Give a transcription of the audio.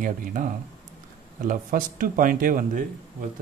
அப்படின்னா அதில் ஃபஸ்ட்டு பாயிண்ட்டே வந்து.